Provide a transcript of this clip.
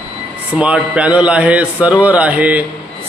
Smart panel आहे, server आहे.